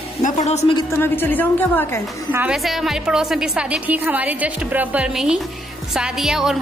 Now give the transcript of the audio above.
मैं पड़ोस में कितना मैं भी चली जाऊँ, क्या बात है? हाँ वैसे हमारे पड़ोस में भी शादी ठीक हमारे जस्ट बराबर में ही शादी है और।